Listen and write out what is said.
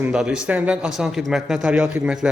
İstənilən asan xidmət, notarial xidmətlər.